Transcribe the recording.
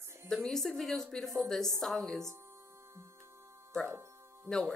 The music video is beautiful. This song is, bro, no words.